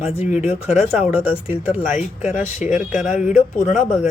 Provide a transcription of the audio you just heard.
माझे व्हिडिओ खरंच आवडत असतील तर लाईक करा, शेअर करा, व्हिडिओ पूर्ण बघत.